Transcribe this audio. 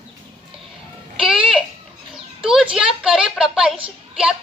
કે તું જ્યાં કરે પ્રપંચ ત્યાં.